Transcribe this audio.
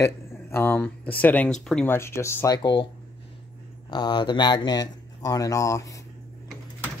The settings pretty much just cycle the magnet on and off.